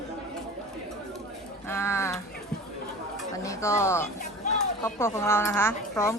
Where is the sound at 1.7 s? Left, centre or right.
Centre.